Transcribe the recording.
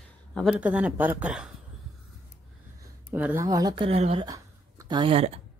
அவருக்கு தானே பறக்கிற. இவர் தான் வளர்க்குறார். இவர் தாயார்.